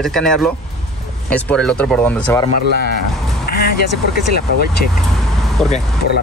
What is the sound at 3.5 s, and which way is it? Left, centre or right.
Vehicle, left.